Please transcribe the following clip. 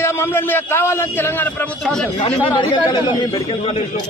మమ్మల్ని మీద కావాలని తెలంగాణ ప్రభుత్వం. మెడికల్ కాలేజ్లో.